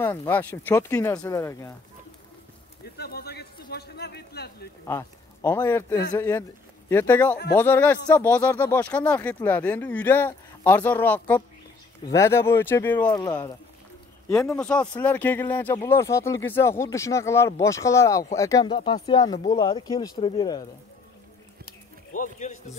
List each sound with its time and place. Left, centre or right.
0.0 s speech: centre
3.0 s a sound: left
4.8 s speech: centre
22.1 s music: left